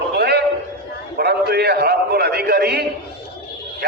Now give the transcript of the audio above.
करतोय, परंतु हे हरामखोर अधिकारी.